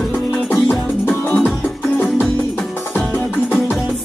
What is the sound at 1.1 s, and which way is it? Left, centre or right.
Music, left.